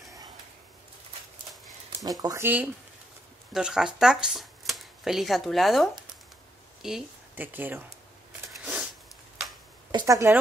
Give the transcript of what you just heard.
Me cogí dos hashtags, feliz a tu lado y te quiero. Está claro.